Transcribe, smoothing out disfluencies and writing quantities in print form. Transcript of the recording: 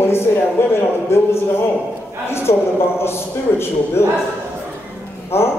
When he said that women are the builders of the home, he's talking about a spiritual builder. Huh?